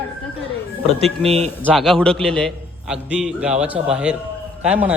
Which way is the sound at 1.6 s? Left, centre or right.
Centre.